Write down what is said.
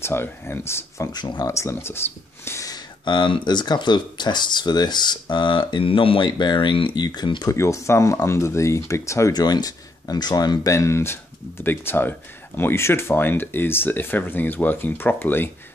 Toe, hence functional hallux limitus. There's a couple of tests for this. In non-weight bearing, you can put your thumb under the big toe joint and try and bend the big toe. And what you should find is that if everything is working properly,